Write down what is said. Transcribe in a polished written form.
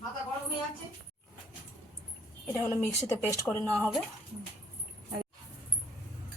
এটা হলো মিক্সিতে পেস্ট করে নেওয়া হবে।